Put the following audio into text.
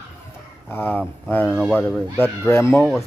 I don't know whatever that Dremel or